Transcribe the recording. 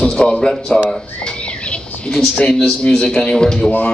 It's called Reptar. You can stream this music anywhere you want.